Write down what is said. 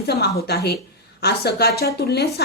जमा होत आहे. आज सकाळच्या तुलनेत.